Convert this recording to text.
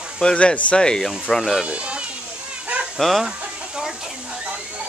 What does that say on front of it? Huh? Dark and.